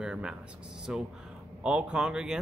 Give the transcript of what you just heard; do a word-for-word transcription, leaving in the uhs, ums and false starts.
Wear masks. So all congregants.